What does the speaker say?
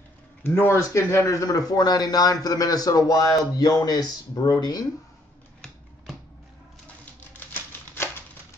Norris Contenders number to 499 for the Minnesota Wild, Jonas Brodin.